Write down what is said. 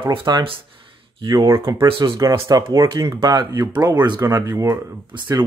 Couple of times, your compressor is gonna stop working, but your blower is gonna be still.